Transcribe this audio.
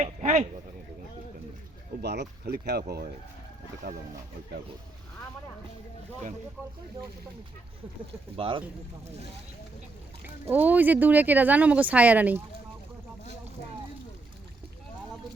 ও ভারত খালি খেয়া খাওয়া হয়, ওতে কাজ হবে না, ওই খেয়া খাওয়া কেন ভারত। ওই যে দূরে কেরা জানো, আমাকে ছায়া রানী।